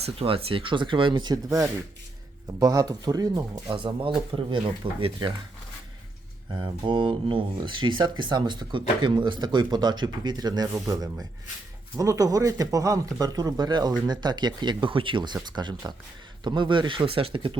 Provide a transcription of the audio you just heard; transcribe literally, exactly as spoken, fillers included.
Ситуація. Якщо закриваємо ці двері, багато вторинного, а замало первинного повітря. Е, Бо, ну, з шістдесятки саме з такою, таким, з такою подачею повітря не робили ми. Воно то горить непогано, температуру бере, але не так, як, як би хотілося б, скажімо так. То ми вирішили все ж таки тут.